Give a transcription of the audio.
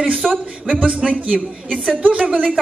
300 випускників. І це дуже велика.